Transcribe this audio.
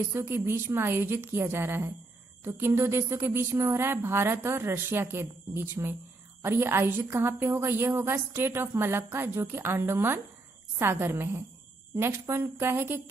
देशों के बीच में आयोजित किया जा रहा है। तो किन दो देशों के बीच में हो रहा है? भारत और रशिया के बीच में। और ये आयोजित कहाँ पे होगा? ये होगा स्ट्रेट ऑफ मलक्का, जो कि अंडमान सागर में है। नेक्स्ट पॉइंट क्या है कि